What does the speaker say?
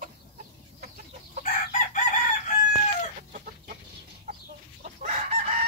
(no speech)